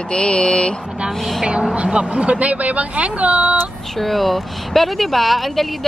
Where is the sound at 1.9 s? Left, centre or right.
Right.